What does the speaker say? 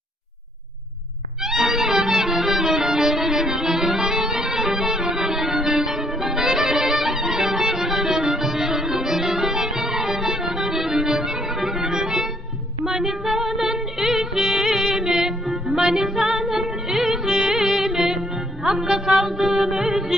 Manisa'nın üzümü, Manisa'nın üzümü, Hakka saldım.